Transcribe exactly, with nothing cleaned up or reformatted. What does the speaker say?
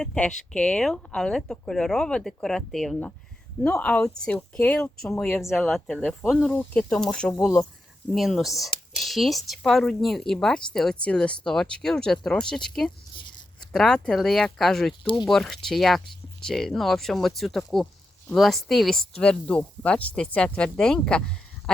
Теж кейл, але то кольорова, декоративна. Ну, а оцю кейл, чому я взяла телефон в руки, тому що було мінус шість пару днів. І бачите, оці листочки вже трошечки втратили, як кажуть, туборг, чи як, чи, ну, в общем, оцю таку властивість тверду. Бачите, ця тверденька.